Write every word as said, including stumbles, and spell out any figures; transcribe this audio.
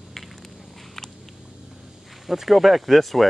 Let's go back this way.